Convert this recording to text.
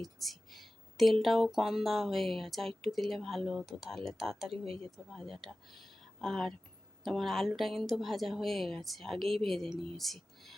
দিচ্ছি। তেলটাও কম দেওয়া হয়ে গেছে, আর একটু দিলে ভালো হতো, তাহলে তাড়াতাড়ি হয়ে যেত ভাজাটা। আর তোমার আলুটা কিন্তু ভাজা হয়ে গেছে, আগেই ভেজে নিয়েছি।